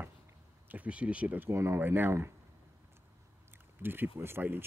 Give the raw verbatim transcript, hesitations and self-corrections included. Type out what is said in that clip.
If you see the shit that's going on right now, these people is fighting each